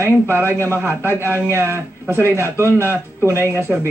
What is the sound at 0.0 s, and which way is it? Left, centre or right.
A man's voice, right.